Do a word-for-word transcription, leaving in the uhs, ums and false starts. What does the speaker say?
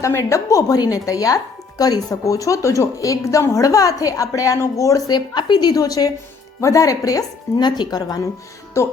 તમે ડબ્બો ભરીને તૈયાર કરી શકો છો. તો જો, એકદમ હળવા હાથે આપણે આનો ગોળ શેપ આપી દીધો છે, વધારે પ્રેસ નથી કરવાનું. તો.